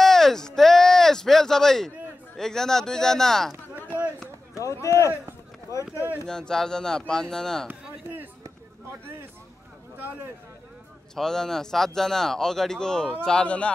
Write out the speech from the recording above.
23 fail सबै। एकजना, दुईजना, तिनजना, चारजना, पाँचजना, छजना, सातजना, अगाडिको चारजना।